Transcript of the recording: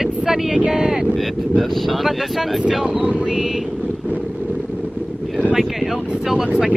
It's sunny again. The sun But the sun's still only like it still looks like.